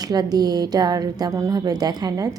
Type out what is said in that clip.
মশলা দিয়ে এটা আর তেমনভাবে দেখায় না।